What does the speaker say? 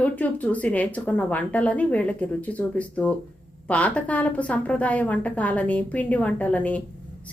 YouTube చూసి నేర్చుకున్న వంటలని వీళ్ళకి రుచి చూపిస్తూ పాతకాలపు సంప్రదాయ వంటకాలని, పిండి వంటలని.